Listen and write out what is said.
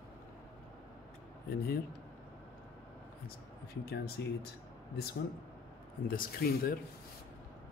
In here, if you can see it, this one and the screen there.